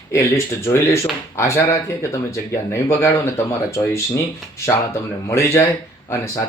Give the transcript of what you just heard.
એ list જોઈ લેશો. આશા રાખીએ કે તમે જગ્યા નહીં બગાડો અને તમારા ચોઈસની શાળા તમને મળી જાય અને સાથે.